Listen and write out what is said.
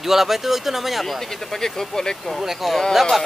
Jual apa itu? Itu namanya apa? Ini kita panggil kerupuk lekor. Kerupuk lekor. Ya. Berapa?